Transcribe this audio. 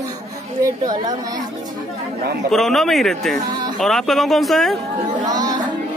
टोला में। पुरौना में ही रहते हैं। और आपका गांव कौन सा है?